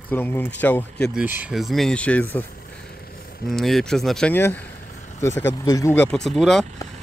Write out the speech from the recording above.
Którą bym chciał kiedyś zmienić jej przeznaczenie. To jest taka dość długa procedura.